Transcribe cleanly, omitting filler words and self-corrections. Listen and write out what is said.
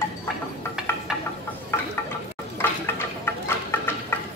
(no speech)